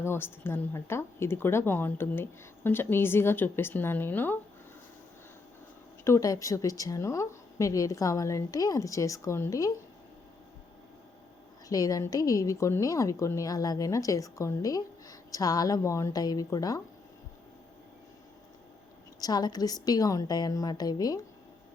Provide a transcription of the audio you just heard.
వస్తుందన్నమాట. ఇది కూడా బాగుంటుంది. కొంచెం ఈజీగా చూపిస్తున్నాను నేను. 2 టైప్స్ చూపించాను. మీరు ఏది కావాలంటే అది చేసుకోండి, లేదంటే ఇవి కొన్ని అవి కొన్ని అలాగైనా చేసుకోండి. చాలా బాగుంటాయి ఇవి కూడా, చాలా క్రిస్పీగా ఉంటాయి అన్నమాట ఇవి.